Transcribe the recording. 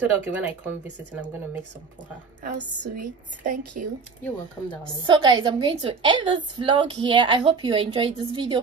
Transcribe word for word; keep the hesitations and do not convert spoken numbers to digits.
Told her, okay, when I come visiting, I'm gonna make some for her. How sweet. Thank you. You're welcome, darling. So guys, I'm going to end this vlog here. I hope you enjoyed this video.